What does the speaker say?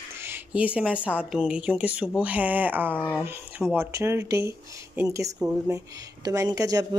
ये इसे मैं साथ दूंगी क्योंकि सुबह है वाटर डे इनके स्कूल में। तो मैंने कहा जब।